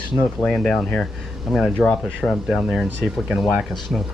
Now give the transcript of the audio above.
Snook laying down here. I'm going to drop a shrimp down there and see if we can whack a snook.